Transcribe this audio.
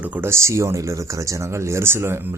கூட சீயோனில் இருக்கிற ஜனங்கள், எருசலேமில்